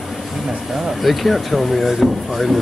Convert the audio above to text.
You messed up. They can't tell me I didn't find